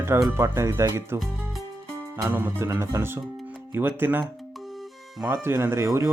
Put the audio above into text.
Travel partner ಇದಾಗಿತ್ತು ನಾನು ಮತ್ತು ನನ್ನ ಕನಸು. ಇವತ್ತಿನ ಮಾತು ಏನಂದರೆ, ಎವ್ರಿ.